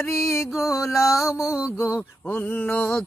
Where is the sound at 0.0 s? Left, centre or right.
Left.